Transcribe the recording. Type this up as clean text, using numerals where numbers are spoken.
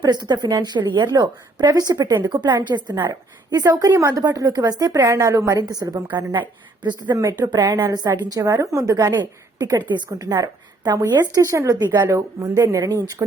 ప్రస్తుత ఫైనాన్షియల్ ఇయర్లో ప్రవేశపెట్టేందుకు ప్లాన్ చేస్తున్నారు. ఈ సౌకర్యం అందుబాటులోకి వస్తే ప్రయాణాలు మరింత సులభం కానున్నాయి. ప్రస్తుతం మెట్రో ప్రయాణాలు సాగించేవారు ముందుగానే టికెట్ తీసుకుంటున్నారు. తాము ఏ స్టేషన్లో దిగాలో ముందే నిర్ణయించుకుని.